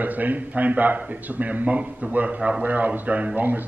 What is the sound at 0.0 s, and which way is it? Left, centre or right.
A man's voice, right.